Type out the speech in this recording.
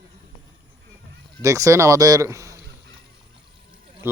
দেখছেন আমাদের।